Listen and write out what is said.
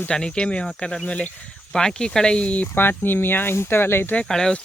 ದನಕ್ಕೆ ಮೇವು ಹಾಕೋದಾದ್ಮೇಲೆ ಬಾಕಿ ಕಳೆ ಈ ಪಾತ್ನಿಮಿಯ ಇಂಥವೆಲ್ಲ ಇದ್ದರೆ ಕಳೆ.